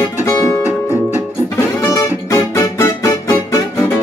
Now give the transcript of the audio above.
(no speech)